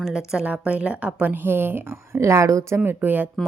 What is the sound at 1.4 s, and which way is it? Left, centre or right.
Speech, right.